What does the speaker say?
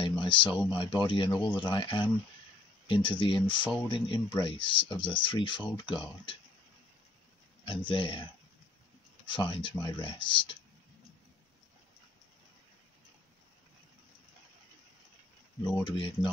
My soul, my body, and all that I am into the enfolding embrace of the threefold God, and there find my rest. Lord, we acknowledge.